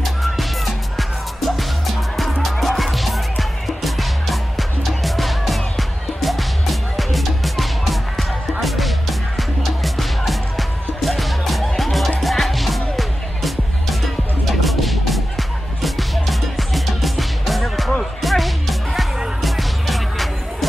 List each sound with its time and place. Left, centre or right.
0.0 s music: centre